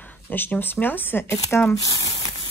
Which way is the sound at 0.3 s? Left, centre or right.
Left.